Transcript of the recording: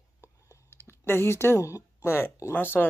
that he's due. But my son.